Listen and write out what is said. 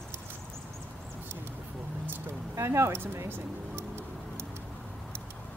I've seen it before, but it's still I know, it's amazing.